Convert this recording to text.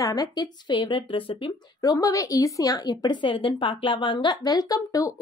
Kids favourite recipe ரொம்பவே ஈஸியாக எப்படி செய்யறதுன்னு பார்க்கலாம் வாங்க. Welcome to.